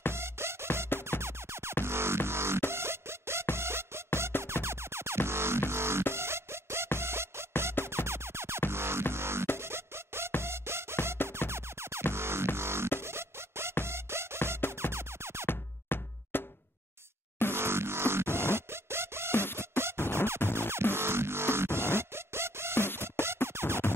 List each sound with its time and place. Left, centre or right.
0.1 s music: right
6.1 s a sound: right
7.0 s music: right
15.4 s music: left
17.5 s music: right
20.0 s music: left
20.9 s music: right